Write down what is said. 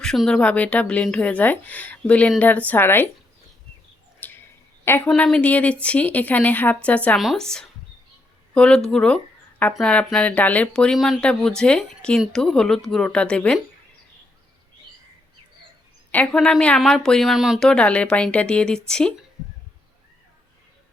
সুন্দরভাবে এটা ব্লেন্ড হয়ে যায় ব্লেন্ডার ছাড়াই। এখন আমি দিয়ে দিচ্ছি এখানে হাফ চা চামচ হলুদ গুঁড়ো। আপনার আপনার ডালের পরিমাণটা বুঝে কিন্তু হলুদ গুঁড়োটা দেবেন। এখন আমি আমার পরিমাণ মতো ডালের পানিটা দিয়ে দিচ্ছি।